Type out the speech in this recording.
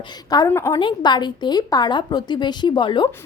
কারণ অনেক বাড়িতেই পাড়া প্রতিবেশী বলো।